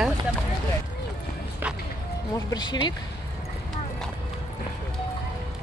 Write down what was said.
Может, борщевик?